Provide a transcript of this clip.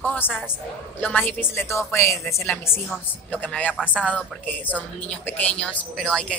Cosas. Lo más difícil de todo fue decirle a mis hijos lo que me había pasado, porque son niños pequeños, pero hay que